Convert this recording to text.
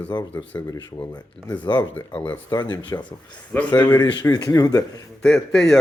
Завжди все вирішували. Не завжди, але останнім часом все Завжди. Вирішують люди. Те, як.